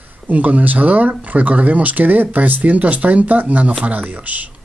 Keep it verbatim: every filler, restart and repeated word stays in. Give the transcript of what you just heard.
Un condensador, recordemos que de trescientos treinta nanofaradios.